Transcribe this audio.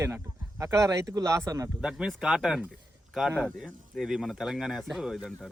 అన్నట్టు అక్కడ రైతుకు లాస్ అన్నట్టు. That means కాటా అండి, కాటా అది. ఇది మన తెలంగాణ యాసలో ఇది అంటారు.